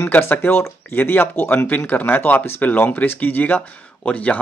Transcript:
कर सकते हैं। और यदि आपको अनपिन करना है तो आप इस पर लॉन्ग प्रेस कीजिएगा और यहाँ।